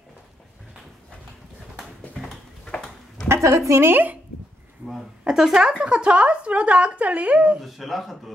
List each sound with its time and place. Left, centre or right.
2.6 s a sound: centre
3.3 s speech: right
3.8 s speech: right
5.2 s speech: centre
7.6 s speech: centre